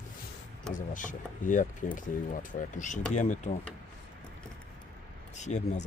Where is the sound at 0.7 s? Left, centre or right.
Left.